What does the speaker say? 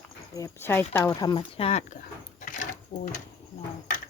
แบบใช้เตาธรรมชาติค่ะ โอ้ย นอน